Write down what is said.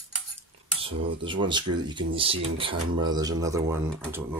So there's one screw that you can see in camera, there's another one, I don't know